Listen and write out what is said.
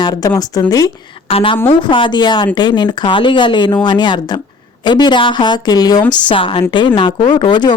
అర్థం వస్తుంది. అనా మూ ఫాదియా అంటే నేను ఖాళీగా లేను అని అర్థం. ఎబిరాహా కిల్యోమ్ సా అంటే నాకు రోజు.